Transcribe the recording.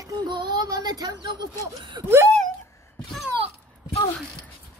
Second goal on attempt number 4. Woo! Oh. Oh.